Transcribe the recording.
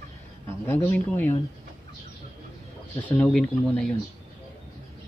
Ang gagawin ko ngayon, susunugin ko muna yun.